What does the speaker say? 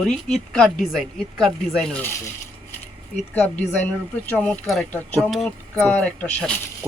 ইতকাট design, ইতকাট ডিজাইনের উপরে, ইতকাট ডিজাইনের উপরে চমৎকার একটা শাড়ি।